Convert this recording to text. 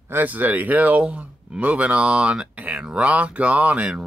This is Eddie Hill, moving on and rock on and